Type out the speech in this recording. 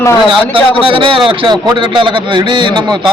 4 ತಾಲೂಕಿನಾಗನೇ ಲಕ್ಷ ಕೋಟಿಗಟ್ಟಲೆ ಆಗ್ಲಕತ್ತದ ಇಡೀ ನಮ್ಮ.